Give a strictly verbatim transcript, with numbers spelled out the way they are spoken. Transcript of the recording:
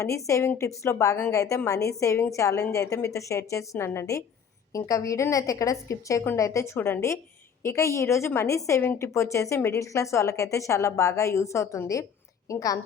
Money saving టిప్స్లో భాగంగా అయితే money saving challenge అయితే మీతో షేర్ చేస్తున్నానండి. ఇంకా వీడియోని అయితే ఎక్కడ స్కిప్ చేయకుండా అయితే చూడండి. ఇక ఈరోజు money saving tip వచ్చేసి మిడిల్ క్లాస్ వాళ్ళకైతే చాలా బాగా యూస్ అవుతుంది. ఇంకా.